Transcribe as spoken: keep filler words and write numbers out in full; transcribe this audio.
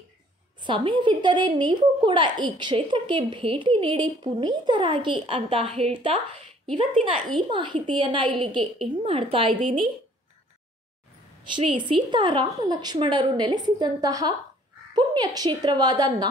ಸಮಯವಿದ್ದರೆ ನೀವು ಕೂಡ ಈ ಕ್ಷೇತ್ರಕ್ಕೆ ಭೇಟಿ ನೀಡಿ ಪುನೀತರಾಗಿ ಅಂತ ಹೇಳ್ತಾ ಇವತ್ತಿನ ಈ ಮಾಹಿತಿಯನ್ನು ಇಲ್ಲಿಗೆ ಎಂಡ್ ಮಾಡ್ತಾ ಇದ್ದೀನಿ. ಶ್ರೀ ಸೀತಾರಾಮ ಲಕ್ಷ್ಮಣರು ನೆಲೆಸಿದಂತಹ ಪುಣ್ಯಕ್ಷೇತ್ರವಾದ.